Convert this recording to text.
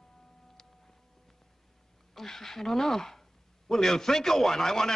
I don't know. Well, you'll think of one. I want to